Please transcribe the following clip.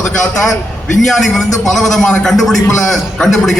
அதுக்காகத்தான் விஞ்ஞானிகள் வந்து பல விதமான கண்டுபிடிப்புல கண்டுபிடிக்க.